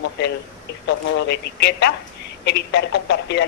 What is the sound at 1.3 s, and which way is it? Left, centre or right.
Speech, left.